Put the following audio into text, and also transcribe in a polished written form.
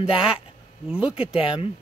That, look at them.